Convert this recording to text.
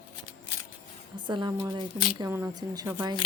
আসসালামু আলাইকুম, কেমন আছেন সবাই?